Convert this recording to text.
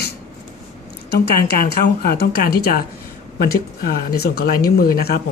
ต้องการการเข้าต้องการที่จะ บันทึกในส่วนของลายนิ้วมือนะครับ